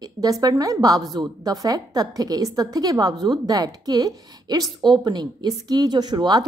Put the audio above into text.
Despite में बावजूद, the fact तथ्य के, इस तथ्य के बावजूद, दैट के, it's opening इसकी जो शुरुआत।